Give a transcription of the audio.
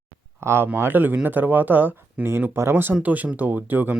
ఆ మాటలు విన్న తర్వాత నేను పరమ సంతోషంతో ఉద్యోగం.